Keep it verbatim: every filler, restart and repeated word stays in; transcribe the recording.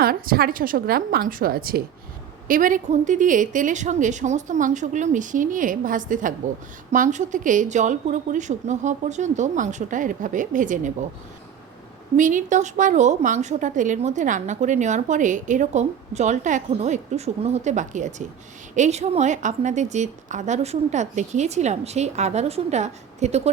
আর সাড়ে ছশো গ্রাম মাংস আছে। এবারে খুন্তি দিয়ে তেলের সঙ্গে সমস্ত মাংসগুলো মিশিয়ে নিয়ে ভাজতে থাকবো। মাংস থেকে জল পুরোপুরি শুকনো হওয়া পর্যন্ত মাংসটা এভাবে ভেজে নেব। মিনিট দশ বারো মাংসটা তেলের মধ্যে রান্না করে নেওয়ার পরে এরকম জলটা এখনও একটু শুকনো হতে বাকি আছে। এই সময় আপনাদের যে আদা রসুনটা দেখিয়েছিলাম, সেই আদা রসুনটা থেতো করে।